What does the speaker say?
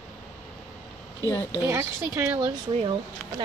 Yeah, it does. It actually kind of looks real.